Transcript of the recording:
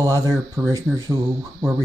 Other parishioners who were